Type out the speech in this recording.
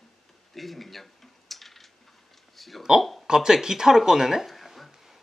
Tí thì mình nhầm. Xin lỗi. 어? 갑자기 기타를 꺼내네?